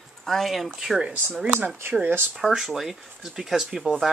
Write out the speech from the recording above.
I am curious, and the reason I'm curious, partially, is because people have